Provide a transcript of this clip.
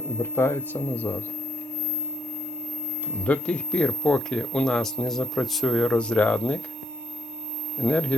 Вертається назад. До тих пір, поки у нас не запрацює розрядник, енергія.